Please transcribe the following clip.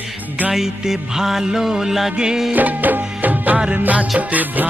গাইতে ভালো লাগে আর নাচতে।